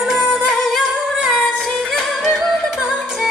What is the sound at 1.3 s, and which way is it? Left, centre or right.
Music, centre.